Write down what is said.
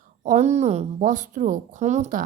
অন্ন, বস্ত্র, ক্ষমতা।